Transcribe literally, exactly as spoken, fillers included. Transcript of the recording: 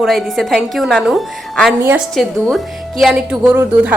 পরাই দিছে, thank you নানু। আর নিয়ে আসছে দুধ, কিয়ান একটু গরুর দুধ।